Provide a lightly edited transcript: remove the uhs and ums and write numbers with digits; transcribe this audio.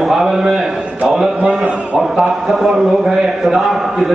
मुकाबले में दौलतमंद और ताकतवर लोग हैं, इक़्तिदार के।